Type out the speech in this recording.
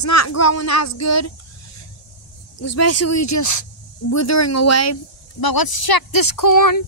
It's not growing as good. It's basically just withering away. But let's check this corn.